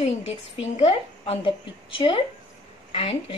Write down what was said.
Your index finger on the picture and